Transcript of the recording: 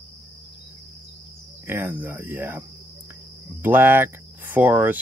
And yeah, Black Forest.